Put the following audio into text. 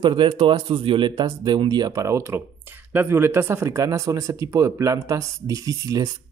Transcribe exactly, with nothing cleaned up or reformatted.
Perder todas tus violetas de un día para otro. Las violetas africanas son ese tipo de plantas difíciles.